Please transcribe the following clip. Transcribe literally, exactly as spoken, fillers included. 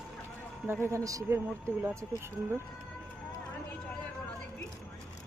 দেখো এখানে শিবের মূর্তিগুলো আছে, খুব সুন্দর।